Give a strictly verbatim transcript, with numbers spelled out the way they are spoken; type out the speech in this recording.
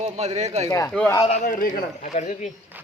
మాది రేఖ. అక్కడ చూపి.